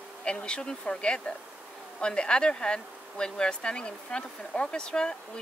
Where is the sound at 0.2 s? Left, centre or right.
Centre.